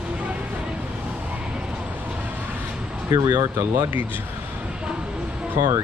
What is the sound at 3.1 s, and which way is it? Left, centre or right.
Speech, right.